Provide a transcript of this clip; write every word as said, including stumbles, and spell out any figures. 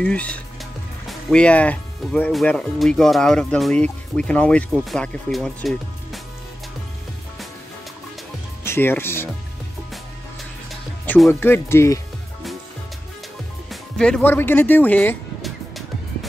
We uh, we we got out of the lake. We can always go back if we want to. Cheers. Yeah. To a good day. David, what are we gonna do here?